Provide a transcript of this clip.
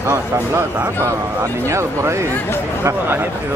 Ah, San Blas, está aniñado por ahí.